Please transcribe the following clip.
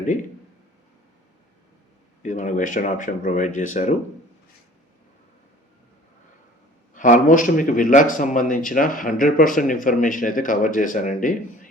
ఇది మనకు western option provide చేశారు. ఆల్మోస్ట్ మీకు విల్లాకి సంబంధించిన 100% ఇన్ఫర్మేషన్ అయితే కవర్ చేశానండి.